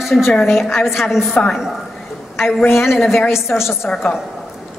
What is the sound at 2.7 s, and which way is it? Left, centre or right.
Speech, left.